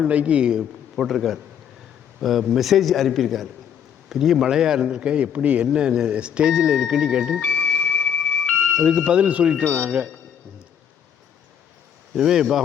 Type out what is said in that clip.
இன்றைக்கு போட்டிருக்கார், மெசேஜ் அனுப்பியிருக்கார். பெரிய மழையாக இருந்திருக்க, எப்படி என்ன ஸ்டேஜில் இருக்குன்னு கேட்டு அதுக்கு பதில் சொல்லிட்டோம் நாங்கள். எனவே.